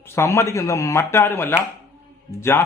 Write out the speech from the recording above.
സമ്മതിക്കുന്നത് മറ്റാരുമല്ല,